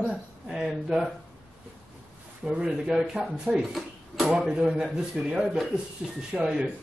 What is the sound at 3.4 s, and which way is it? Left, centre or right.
Speech, centre.